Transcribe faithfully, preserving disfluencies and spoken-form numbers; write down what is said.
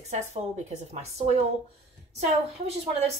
Successful because of my soil. So it was just one of those.